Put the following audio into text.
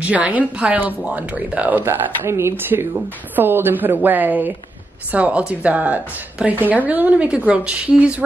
Giant pile of laundry though that I need to fold and put away. So I'll do that. But I think I really want to make a grilled cheese.